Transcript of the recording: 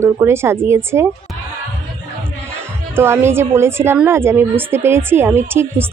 করে সাজিয়েছে। তো আমি যে বলেছিলাম না যে আমি বুঝতে পেরেছি, আমি ঠিক বুঝতে।